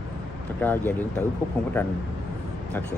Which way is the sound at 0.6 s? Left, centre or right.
Centre.